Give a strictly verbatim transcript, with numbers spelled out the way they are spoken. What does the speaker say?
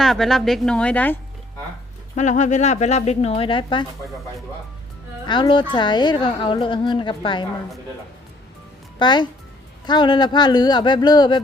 ไปรับเด็กน้อยได้ ฮะ มันละฮอดเวลาไปรับเด็กน้อยได้ปะ เอาไปกับไปตัว เอารถใช้ก็เอารถเฮือนก็ไปมา ไป เท่าแล้วละผ้าหรือเอาแบบเลอแบบ